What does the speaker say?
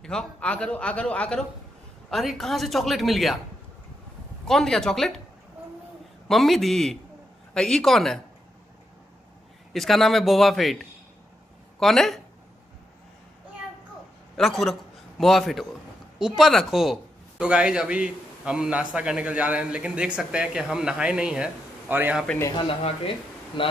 दिखाओ, आ करो आ करो आ करो। अरे कहाँ से चॉकलेट मिल गया? कौन दिया चॉकलेट? मम्मी दी। ये कौन है? इसका नाम है बोबा फेट। कौन है? रखो रखो बोबा फेट, ऊपर रखो। तो गाइज अभी हम नाश्ता करने के लिए जा रहे हैं, लेकिन देख सकते हैं कि हम नहाए नहीं हैं और यहाँ पे नेहा नहा के।